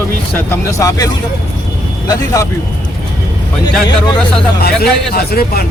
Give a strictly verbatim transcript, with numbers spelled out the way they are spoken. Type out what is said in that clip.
વીસ છે. તમને સાપેલું છે? નથી સાપ્યું. પંચાયત રોડ રસ્તા સાહેબ ગેરકાયદેસર. આશરે.